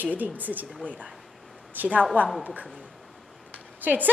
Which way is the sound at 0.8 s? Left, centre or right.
Left.